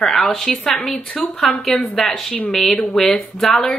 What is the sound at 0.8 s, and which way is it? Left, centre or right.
Speech, left.